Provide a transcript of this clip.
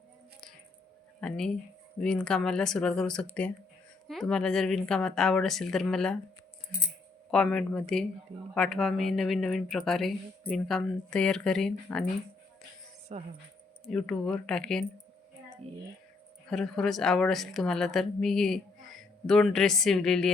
आणि विणकामाला सुरुवात करू शकते. तुम्हाला जर विणकामात आवड असेल तर मला कॉमेंटमध्ये पाठवा. मी नवीन नवीन प्रकारे विणकाम तयार करेन आणि 6 यूट्यूबवर टाकेन. खरोखरच आवड असेल तुम्हाला तर मी ही 2 ड्रेस शिवलेली.